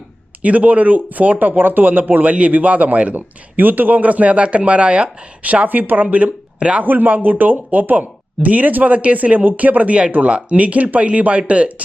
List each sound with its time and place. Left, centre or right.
0.4 s speech: right
2.5 s a man's voice: right
3.2 s a man's voice: right
5.6 s speech: right
6.6 s speech: right
6.8 s speech: right
9.4 s speech: right
10.2 s speech: right